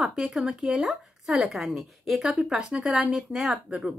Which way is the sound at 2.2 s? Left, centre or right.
Centre.